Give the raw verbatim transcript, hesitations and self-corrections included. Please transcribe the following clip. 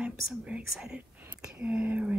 So I'm very excited. Karen.